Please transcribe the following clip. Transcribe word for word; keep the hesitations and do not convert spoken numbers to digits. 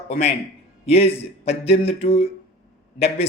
Women. Age పద్దెనిమిది to డెబ్బై.